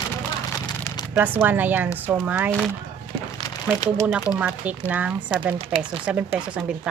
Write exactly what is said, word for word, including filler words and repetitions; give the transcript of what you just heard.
Plus one na yan. So, may may tubo na akong matik ng seven pesos. seven pesos ang benta.